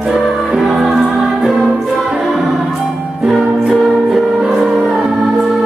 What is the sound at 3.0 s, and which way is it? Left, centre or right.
Music, centre.